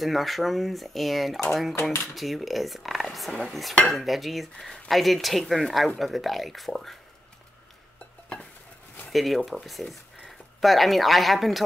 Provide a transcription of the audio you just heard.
And mushrooms, and all I'm going to do is add some of these frozen veggies. I did take them out of the bag for video purposes. But I mean, I happen to